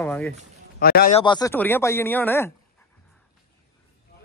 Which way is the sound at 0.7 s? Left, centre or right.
Left.